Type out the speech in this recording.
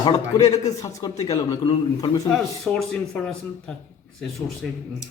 হঠাৎ করে এটাকে সার্চ করতে গেল না কোনো information? Source information থাকে, সে সোর্সে।